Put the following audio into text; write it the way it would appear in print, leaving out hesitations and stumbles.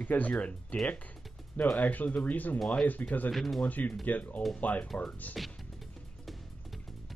Because you're a dick? No, actually, the reason why is because I didn't want you to get all 5 hearts.